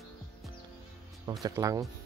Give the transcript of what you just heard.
ออกจากรัง